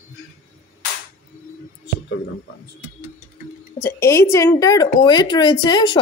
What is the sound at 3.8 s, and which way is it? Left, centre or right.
A woman's voice, centre.